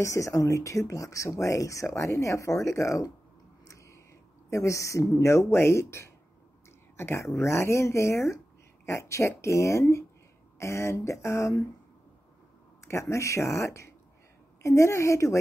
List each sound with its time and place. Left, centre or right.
0.0 s speech: left
3.6 s a sound: left
4.5 s speech: left
12.8 s speech: left